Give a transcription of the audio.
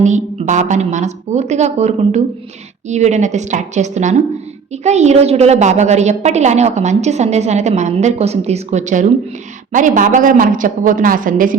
బాబాని మనస్ఫూర్తిగా కోరుకుంటూ ఈ వీడియోని అయితే స్టార్ట్ చేస్తున్నాను. ఇక ఈ రోజు వీడియోలో బాబాగారు ఎప్పటిలానే ఒక మంచి సందేశాన్ని అయితే మనందరి కోసం తీసుకువచ్చారు. మరి బాబాగారు మనకు చెప్పబోతున్న ఆ సందేశం